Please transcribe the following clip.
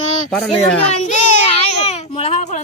பரவாயில்லையா? வந்து மிளகா.